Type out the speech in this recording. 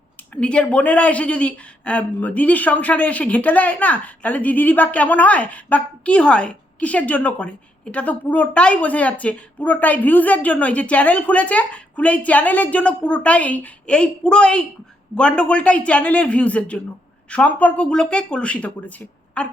নিজের বোনেরা এসে যদি দিদির সংসারে এসে ঘেটে দেয় না, তাহলে দিদিরই বা কেমন হয় বা কি হয়, কিসের জন্য করে, এটা তো পুরোটাই বোঝা যাচ্ছে। পুরোটাই ভিউজের জন্য। এই যে চ্যানেল খুলেছে, খুলে এই চ্যানেলের জন্য পুরোটাই এই পুরো এই গণ্ডগোলটাই চ্যানেলের ভিউজের জন্য সম্পর্কগুলোকে কলুষিত করেছে। আর।